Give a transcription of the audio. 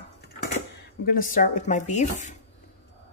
I'm gonna start with my beef.